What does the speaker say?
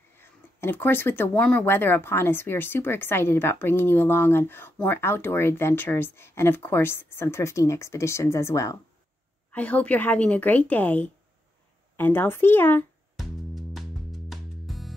And of course, with the warmer weather upon us, we are super excited about bringing you along on more outdoor adventures and of course, some thrifting expeditions as well. I hope you're having a great day, and I'll see ya!